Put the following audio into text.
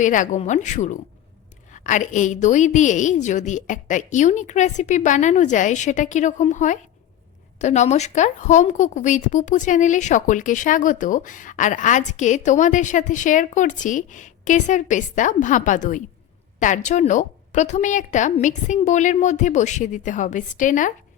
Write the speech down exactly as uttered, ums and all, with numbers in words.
এর আগমন শুরু। আর এই দই দিয়েই যদি একটা ইউনিক রেসিপি বানানো যায়, সেটা কীরকম হয়? তো নমস্কার, home cook with পুপু চ্যানেলে সকলকে স্বাগত। আর আজকে তোমাদের সাথে শেয়ার করছি কেসার পেস্তা ভাপা দই। তার জন্য প্রথমেই একটা মিক্সিং বোলের মধ্যে বসিয়ে দিতে হবে স্ট্রেনার।